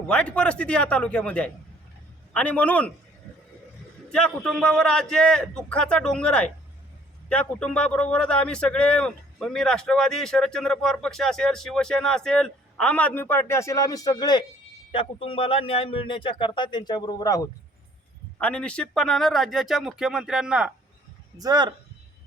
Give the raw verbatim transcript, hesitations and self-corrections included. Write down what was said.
वाईट परिस्थिती या तालुक्यामध्ये आहे आणि म्हणून त्या कुटुंबावर आज जे दुःखाचा डोंगर आहे, त्या कुटुंबाबरोबरच आम्ही सगळे, मग मी राष्ट्रवादी शरदचंद्र पवार पक्ष असेल, शिवसेना असेल, आम आदमी पार्टी असेल, आम्ही सगळे त्या कुटुंबाला न्याय मिळण्याच्या करता त्यांच्याबरोबर आहोत. आणि निश्चितपणानं राज्याच्या मुख्यमंत्र्यांना जर